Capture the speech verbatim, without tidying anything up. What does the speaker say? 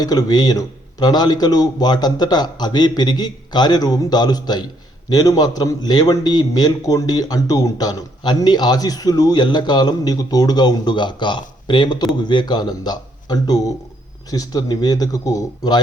వేయను. ప్రణాళికలు వాటంతట అవే పెరిగి కార్యరూపం దాలుస్తాయి. నేను మాత్రం లేవండి, మేల్కోండి అంటూ ఉంటాను. అన్ని ఆశీస్సులు ఎల్లకాలం నీకు తోడుగా ఉండుగాక. ప్రేమతో వివేకానంద అంటూ సిస్టర్ నివేదికకు వ్రాయ.